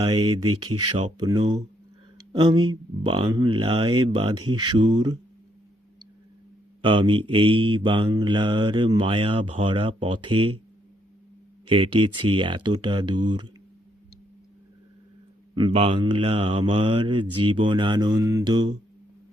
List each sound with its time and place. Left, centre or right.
0.0 s speech: centre
0.9 s mantra: centre
2.3 s speech: centre
6.8 s mantra: centre
11.6 s speech: centre
15.5 s mantra: centre
17.3 s speech: centre